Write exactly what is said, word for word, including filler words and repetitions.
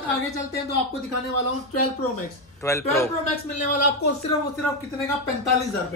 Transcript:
आगे चलते हैं तो आपको दिखाने वाला हूँ twelve pro max. Twelve twelve pro max मिलने वाला आपको सिर्फ और सिर्फ कितने का, पैंतालीस हजार।